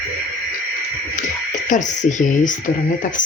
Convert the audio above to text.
Тепер з цієї сторони так.